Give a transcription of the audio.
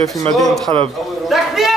في مدينة حلب.